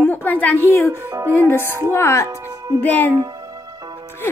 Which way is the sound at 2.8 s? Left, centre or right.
Left.